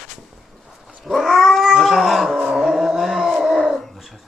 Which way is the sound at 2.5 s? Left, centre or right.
Centre.